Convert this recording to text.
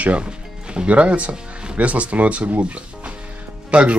Убирается, кресло становится глубже. Также